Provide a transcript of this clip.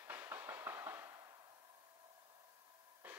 (no speech)